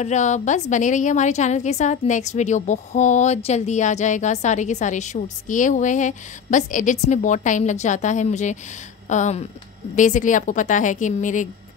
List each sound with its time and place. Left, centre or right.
0.0 s a woman's voice: left